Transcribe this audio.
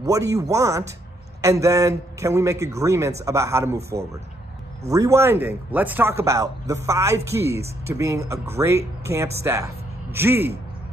What do you want? And then can we make agreements about how to move forward? Rewinding, let's talk about the 5 keys to being a great camp staff. G.